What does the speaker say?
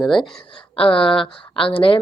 അങ്ങനെ.